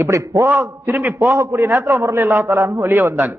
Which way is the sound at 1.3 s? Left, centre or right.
Right.